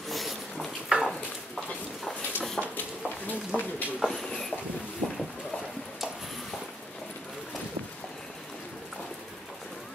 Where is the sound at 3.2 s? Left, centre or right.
Left.